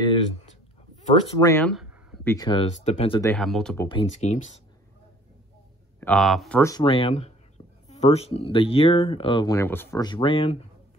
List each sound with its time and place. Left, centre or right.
1.4 s speech: centre
2.2 s speech: centre
3.3 s speech: centre
4.0 s speech: left
5.9 s speech: centre
6.6 s speech: centre